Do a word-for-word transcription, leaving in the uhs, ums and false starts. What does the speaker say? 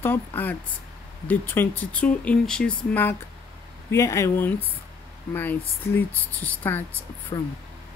Stop at the twenty-two inches mark where I want my slit to start from.